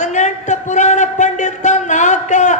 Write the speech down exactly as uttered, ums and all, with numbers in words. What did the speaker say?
ಹದಿನೆಂಟು ಪುರಾಣ ಪಂಡಿತ, ನಾಲ್ಕ.